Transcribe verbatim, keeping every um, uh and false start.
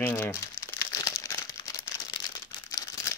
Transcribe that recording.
Зрения.